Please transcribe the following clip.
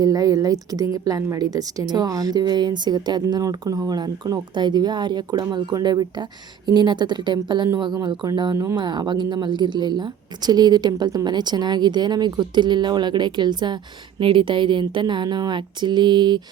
ಎಲ್ಲ ಇದ್ಕಿದ್ದಂಗೆ plan ಮಾಡಿದ್ದಷ್ಟೇ. So on the way ಏನು ಸಿಗುತ್ತೆ ಅದನ್ನ ನೋಡ್ಕೊಂಡು ಹೋಗೋಣ ಅಂದ್ಕೊಂಡು ಹೋಗ್ತಾ ಇದ್ದೀವಿ. ಆರ್ಯ ಕೂಡ ಮಲ್ಕೊಂಡೇ ಬಿಟ್ಟ. ಇನ್ನೇನು ಹತ್ತತ್ರ ಟೆಂಪಲ್ ಅನ್ನುವಾಗ ಮಲ್ಕೊಂಡವನು, ಆವಾಗಿಂದ ಮಲಗಿರಲಿಲ್ಲ. ಆ್ಯಕ್ಚುಲಿ ಇದು ಟೆಂಪಲ್ ತುಂಬಾ ಚೆನ್ನಾಗಿದೆ. ನಮಗೆ ಗೊತ್ತಿರಲಿಲ್ಲ ಒಳಗಡೆ ಕೆಲಸ ನಡೀತಾ ಇದೆ ಅಂತ. ನಾನು ಆ್ಯಕ್ಚುಲಿ.